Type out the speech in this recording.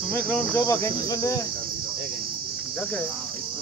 तुम्हें ग्राउंड जो बागें।